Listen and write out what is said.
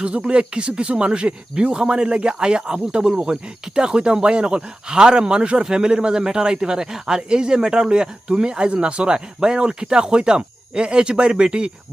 সুযোগ লইয়া কিছু কিছু মানুষে ভিউ খামানির লাগিয়া আইয়া আবুল তাবুল বকইন। কিতা কইতাম ভাই নকল, হার মানুষের ফ্যামিলির মাঝে ম্যাটার আইতে পারে। আর এই যে ম্যাটার লইয়া তুমি আইজ নাচরায় ভাই নকল, কিতা কইতাম, এ এইচ বাইর বেটি।